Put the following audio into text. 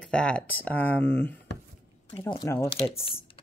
That, I don't know if it's